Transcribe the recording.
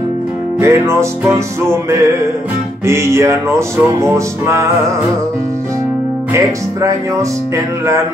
que nos consume y ya no somos más extraños en la.